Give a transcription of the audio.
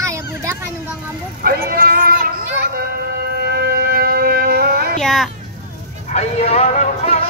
Aya budak anu ngambek. Ya.